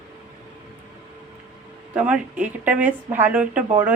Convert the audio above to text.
তো আমার এটা বেশ ভালো একটা বড়।